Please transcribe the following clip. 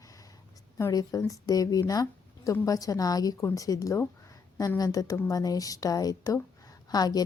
ನೋಡಿ ಫ್ರೆಂಡ್ಸ್, ದೇವಿನ ತುಂಬ ಚೆನ್ನಾಗಿ ಕುಣಿಸಿದ್ಲು. ನನಗಂತೂ ತುಂಬಾ ಇಷ್ಟ ಆಯಿತು. ಹಾಗೆ.